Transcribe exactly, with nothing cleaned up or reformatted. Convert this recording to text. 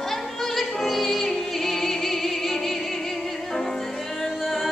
And will hear their.